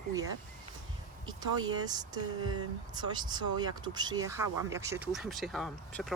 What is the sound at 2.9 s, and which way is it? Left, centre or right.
Speech, centre.